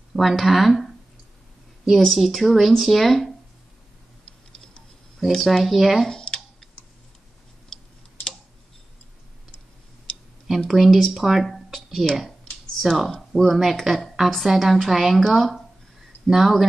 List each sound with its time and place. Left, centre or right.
0.1 s a woman's voice: centre
2.0 s a woman's voice: centre
5.2 s a woman's voice: centre
6.0 s a sound: centre
10.7 s a woman's voice: centre
12.5 s computer keyboard: centre
12.8 s a woman's voice: centre